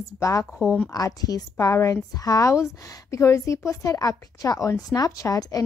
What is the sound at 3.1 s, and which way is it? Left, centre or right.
A woman's voice, left.